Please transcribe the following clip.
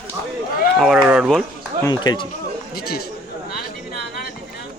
আবারও dot ball. খেলছি। দিচ্ছিস।